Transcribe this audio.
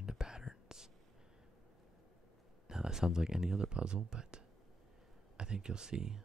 Into patterns. Now that sounds like any other puzzle, but I think you'll see.